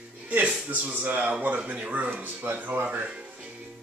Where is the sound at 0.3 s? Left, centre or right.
Right.